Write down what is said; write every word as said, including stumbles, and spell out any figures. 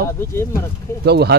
अभी जेब में रखे। तो।